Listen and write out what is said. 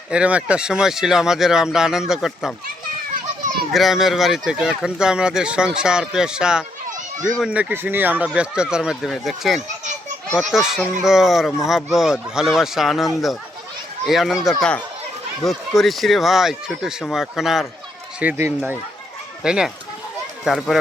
এরকম একটা সময় ছিল আমাদের, আমরা আনন্দ করতাম গ্রামের বাড়ি থেকে। এখন তো আমাদের সংসার, পেশা, বিভিন্ন কিছু নিয়ে আমরা ব্যস্ততার মাধ্যমে। দেখছেন কত সুন্দর মহাব্বত, ভালোবাসা, আনন্দ। এই আনন্দটা ভোগ করেছি রে ভাই ছোট সময়, এখন আর সেদিন নাই, তাই না? তারপরে।